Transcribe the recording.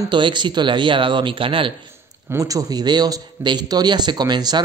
Éxito le había dado a mi canal. Muchos videos de historias se comenzaron.